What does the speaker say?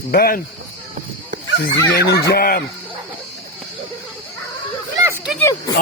Ben sizi yeneceğim. Flash gücü.